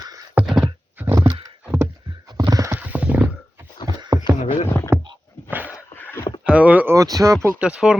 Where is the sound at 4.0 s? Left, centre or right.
Right.